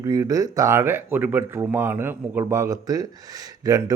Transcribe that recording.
വീട് താഴെ ഒരു ബെഡ്റൂമാണ്, മുകൾ ഭാഗത്ത് രണ്ട്.